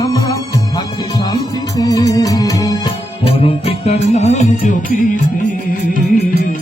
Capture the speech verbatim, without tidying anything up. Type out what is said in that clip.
আমরা থাকি শান্তিতে, পরম পিতার নাম জপিতে।